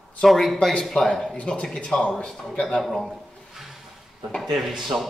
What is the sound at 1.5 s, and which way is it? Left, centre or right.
Speech, centre.